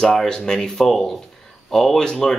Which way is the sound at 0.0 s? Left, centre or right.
Centre.